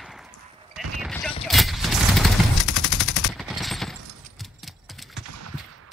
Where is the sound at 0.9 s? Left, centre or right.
Centre.